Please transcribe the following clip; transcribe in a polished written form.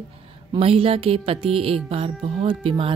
महिला के पति एक बार बहुत बीमार।